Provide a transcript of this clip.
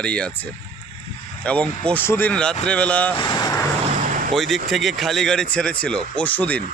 দাঁড়িয়ে আছে। এবং পরশুদিন রাত্রেবেলা ওই দিক থেকে খালি গাড়ি ছেড়েছিল পরশুদিন।